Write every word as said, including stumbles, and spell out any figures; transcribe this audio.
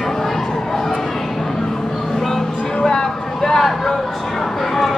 Row two after that, row two, kimono.